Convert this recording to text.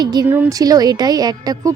Green room ছিল এটাই একটা খুব।